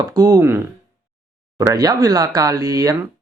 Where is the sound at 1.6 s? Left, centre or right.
Right.